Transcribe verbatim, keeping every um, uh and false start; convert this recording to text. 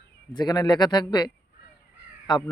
যেখানে লেখা থাকবে আপনার।